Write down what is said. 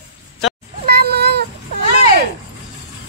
Oi.